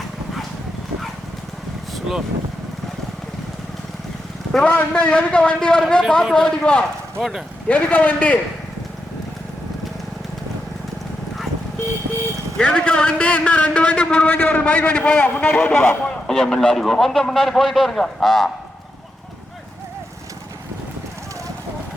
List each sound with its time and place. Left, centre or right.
4.6 s a man's voice: centre
7.2 s a man's voice: centre
7.7 s speech: centre
12.5 s a man's voice: centre
16.2 s a man's voice: centre